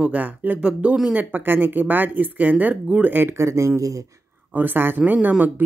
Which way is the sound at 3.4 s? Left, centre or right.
Right.